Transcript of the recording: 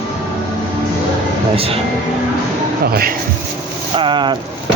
Nice. Okay.